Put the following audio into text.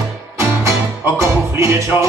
Okopów linie ciągną.